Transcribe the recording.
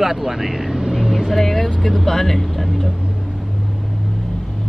बात हुआ ना यार। नहीं, ऐसा लगेगा उसकी दुकान है चांदनी चौक।